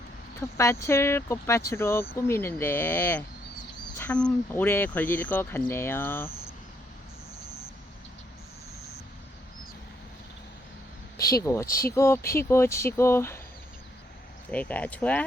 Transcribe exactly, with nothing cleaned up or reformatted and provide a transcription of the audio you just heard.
텃밭을 꽃밭으로 꾸미는데 참 오래 걸릴 것 같네요. 피고 지고 피고 지고 내가 좋아.